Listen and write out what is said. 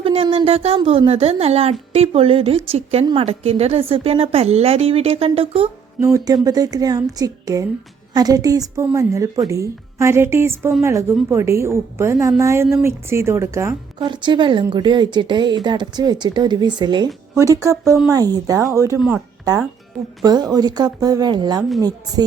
പിന്നെ ഇന്ന് ഉണ്ടാക്കാൻ പോകുന്നത് നല്ല അടിപൊളി ഒരു ചിക്കൻ മടക്കിന്റെ റെസിപ്പിയാണ്. അപ്പം എല്ലാവരും ഈ വീഡിയോ കണ്ടോക്കൂ. 150 ഗ്രാം ചിക്കൻ, അര ടീസ്പൂൺ മഞ്ഞൾപ്പൊടി, അര ടീസ്പൂൺ മുളകും പൊടി, ഉപ്പ് നന്നായി ഒന്ന് മിക്സ് ചെയ്ത് കൊടുക്കാം. കുറച്ച് വെള്ളം കൂടി ഒഴിച്ചിട്ട് ഇത് അടച്ചു വെച്ചിട്ട് ഒരു വിസില്. 1 കപ്പ് മൈദ, ഒരു മുട്ട, ഉപ്പ്, 1 കപ്പ് വെള്ളം, മിക്സ്.